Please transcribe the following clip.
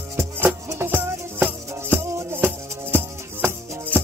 When the world is on your shoulder.